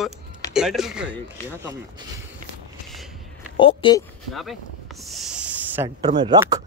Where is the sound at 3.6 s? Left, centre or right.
Left.